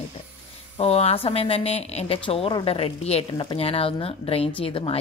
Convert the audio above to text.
അപ്പോൾ ആ സമയം തന്നെ എന്റെ ചോറ് ഇവിടെ റെഡി ആയിട്ടുണ്ട്. അപ്പോൾ ഞാനതൊന്ന് ഡ്രെയിൻ ചെയ്ത് മാറ്റി.